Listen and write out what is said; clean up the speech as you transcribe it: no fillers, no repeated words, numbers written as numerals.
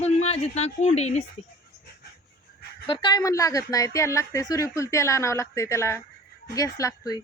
माझी ना कोंडी निसती. बरं काय म्हण लागत नाही, तेल लागतंय, सूर्यफूल तेल आणावं लागतंय, त्याला गॅस लागतोय.